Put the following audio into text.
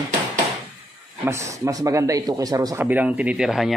Mas maganda ito kaysa sa kabilang tinitirhan niya.